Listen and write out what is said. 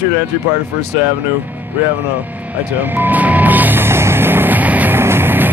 Street entry part of First Avenue. We're having a... Hi, Tim.